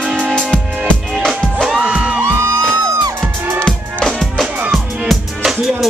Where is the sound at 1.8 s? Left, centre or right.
Right.